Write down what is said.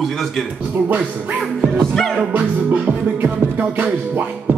Uzi, let's get it. For racing. I'm not a racist, but Wayne County Caucasian. White.